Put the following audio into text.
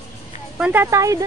Punta tayo dun.